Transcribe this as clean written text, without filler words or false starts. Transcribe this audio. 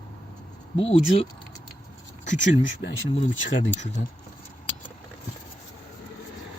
Bu ucu küçülmüş. Ben şimdi bunu bir çıkarayım şuradan.